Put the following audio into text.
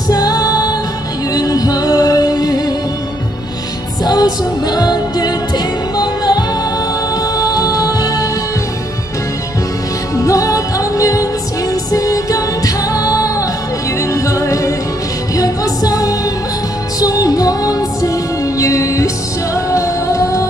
遠去，就像蜜月甜夢裏。我但願前事跟他遠去，讓我心中安靜如水。